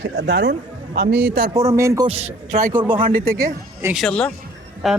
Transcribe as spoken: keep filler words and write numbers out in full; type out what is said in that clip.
দারুণ। আমি তারপরও main course try করবো হান্ডি থেকে ইনশাল্লাহ।